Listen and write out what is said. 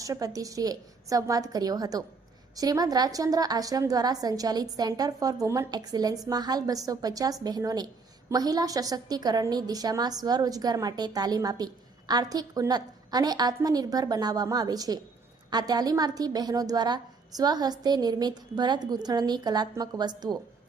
રાષ્ટ્રપતિશ્રીએ સંવાદ કર્યો હતો. શ્રીમદ રાજચંદ્ર આશ્રમ દ્વારા સંચાલિત centre for woman એક્સિલન્સમાં હાલ 250 બહેનોને મહિલા સશક્તિકરણની દિશામાં સ્વરોજગાર માટે તાલીમ આપી આર્થિક ઉન્નત અને આત્મનિર્ભર બનાવવામાં આવે છે. આ તાલીમાર્થી બહેનો દ્વારા સ્વહસ્તે નિર્મિત ભરત ગૂંથણની કલાત્મક વસ્તુઓ.